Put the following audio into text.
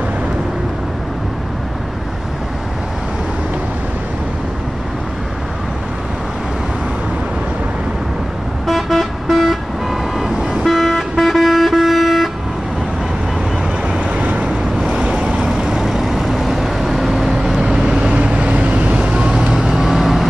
(no speech)